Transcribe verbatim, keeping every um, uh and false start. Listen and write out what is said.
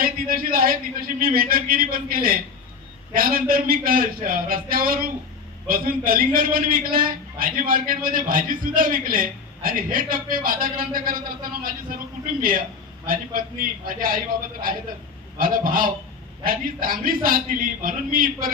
ती तशीच आहे, ती तशी मी वेटरगिरी पण केले. त्यानंतर मी क- श- रस्त्यावर बसून कलिंगड पण विकलाय, भाजी मार्केटमध्ये भाजी सुद्धा विकले. आणि हे टप्पे वादाक्रांत करत असताना माझे सर्व कुटुंबीय, माझी पत्नी, माझे आई बाबा तर आहेतच, माझा भाव, यांनी चांगली साथ दिली म्हणून मी इथपर्यंत.